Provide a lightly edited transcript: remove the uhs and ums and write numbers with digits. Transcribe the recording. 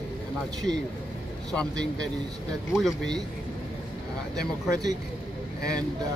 And achieve something that will be democratic and